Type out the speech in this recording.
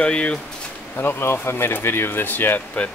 Show you, I don't know if I made a video of this yet, but